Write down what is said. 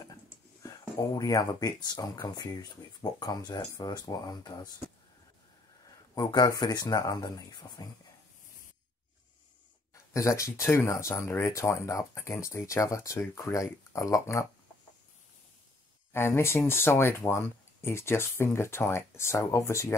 All the other bits I'm confused with. What comes out first, what undoes. We'll go for this nut underneath, I think. There's actually two nuts under here tightened up against each other to create a lock nut. And this inside one is just finger tight, so obviously.